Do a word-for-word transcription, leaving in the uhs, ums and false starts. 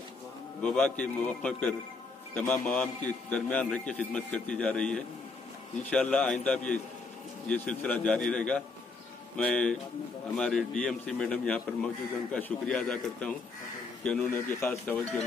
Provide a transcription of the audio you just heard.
वबा के मौके पर तमाम अवाम के दरमियान रह के खिदमत करती जा रही है। इंशाअल्लाह आइंदा भी ये, ये सिलसिला जारी रहेगा। मैं हमारे D M C madam यहाँ पर मौजूद हैं, उनका शुक्रिया अदा करता हूँ कि उन्होंने भी ख़ास तवज्जो।